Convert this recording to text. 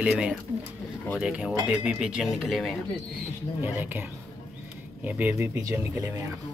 निकले हुए हैं, वो देखें, वो बेबी पिजन निकले हुए हैं। ये देखें, ये बेबी पिजन निकले हुए हैं।